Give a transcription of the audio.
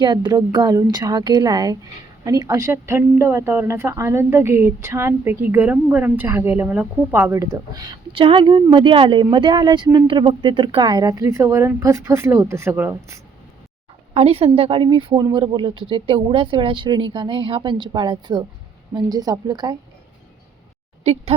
अद्रक घालून चहा केला आहे आणि अशा थंड वातावरणाचा आनंद घेत छानपैकी गरम गरम चहा घ्यायला मला खूप आवडतं. चहा घेऊन मध्ये आले. मध्ये आल्याच्या नंतर बघते तर काय, रात्रीचं वरण फसफसलं होतं सगळंच. आणि संध्याकाळी मी फोनवर बोलत होते, तेवढ्याच वेळात श्रेणिकाने ह्या पंचपाळाचं म्हणजेच आपलं काय तिखटा.